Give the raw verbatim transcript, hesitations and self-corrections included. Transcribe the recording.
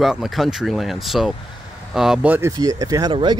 Out in the country land. So, uh, but if you if you had a regular